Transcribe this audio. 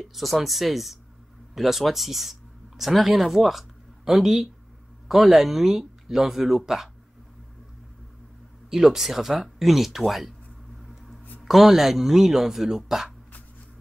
76 de la sourate 6. Ça n'a rien à voir. On dit, quand la nuit l'enveloppa, il observa une étoile. Quand la nuit l'enveloppa.